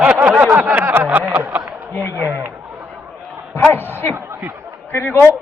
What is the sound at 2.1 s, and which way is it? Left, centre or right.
Speech, right.